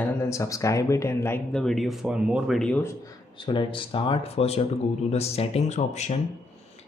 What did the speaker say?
Then subscribe it and like the video for more videos. So let's start. First you have to go to the settings option.